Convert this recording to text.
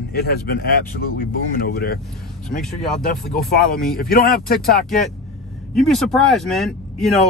It has been absolutely booming over there. So make sure y'all definitely go follow me. If you don't have TikTok yet, you'd be surprised, man. You know,